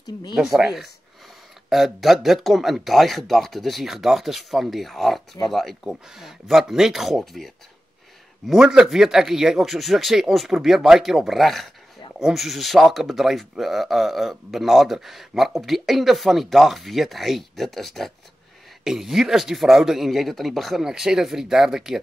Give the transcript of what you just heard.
Die mens Dis reg. wees. Dit kom in daai gedagte, dis die gedagtes van die hart wat daar uitkom, wat net God weet. Moontlik weet ek en jy ook, soos ek sê, ons probeer baie keer opreg om soos 'n sakebedryf benader, maar op die einde van die dag weet hy, dit is dit. En hier is die verhouding, en jy het dit aan die begin, en ek sê dit vir die derde keer.